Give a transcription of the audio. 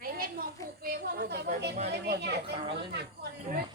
ให้เฮ็ดมองผูกเปพ่อมาต่อยบ่เฮ็ดเลยแม่ญาติแต่หนูมาพักผ่อน